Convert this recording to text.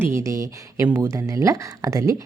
ಇದೆ ಎಂಬುದನ್ನೆಲ್ಲ ಅದರಲ್ಲಿ.